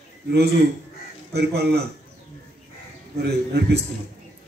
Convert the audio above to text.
ఈరోజు పరిపాలన మరి నడిపిస్తున్నాం.